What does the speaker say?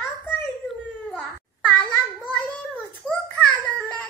कर दूंगा। पालक बोली मुझको खा लो, मैं।